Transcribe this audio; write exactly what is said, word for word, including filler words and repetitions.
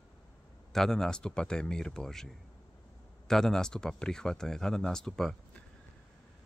Tada nastupa taj mir Božji. Tada nastupa prihvatanje, tada nastupa